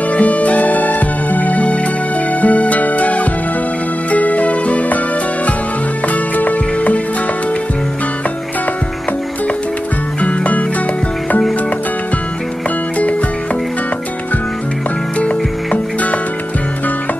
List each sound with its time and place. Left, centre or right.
0.1 s music: left
6.0 s music: left
10.2 s music: left
15.1 s music: left